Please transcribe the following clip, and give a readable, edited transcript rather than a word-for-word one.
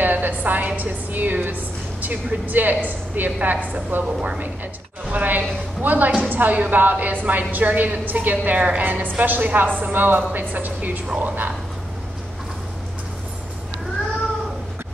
That scientists use to predict the effects of global warming. And what I would like to tell you about is my journey to get there, and especially how Samoa played such a huge role in that.